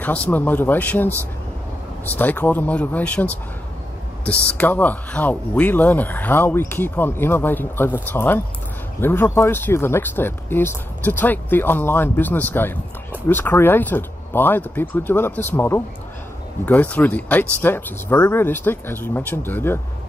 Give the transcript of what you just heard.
Customer motivations, stakeholder motivations, discover how we learn and how we keep on innovating over time. Let me propose to you the next step is to take the online business game. It was created by the people who developed this model. You go through the 8 steps. It's very realistic, as we mentioned earlier.